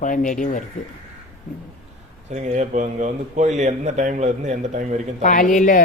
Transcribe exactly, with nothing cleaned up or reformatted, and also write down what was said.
குழந்தையடியும் வருது. சரிங்க ஐயா, இப்போ இங்கே வந்து கோயில் எந்த டைம்ல இருந்து எந்த டைம் வரைக்கும்? காலையில்.